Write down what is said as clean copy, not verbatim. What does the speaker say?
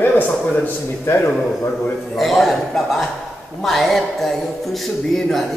Lembra essa coisa de cemitério no Arboreto da Malha? Ali pra baixo. Uma época eu fui subindo ali.